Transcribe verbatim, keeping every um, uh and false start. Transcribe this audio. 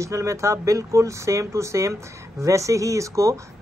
में था, बिल्कुल same to same वैसे ही इसको।